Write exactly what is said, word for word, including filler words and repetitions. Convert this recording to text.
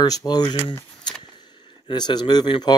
Explosion. And it says moving parts.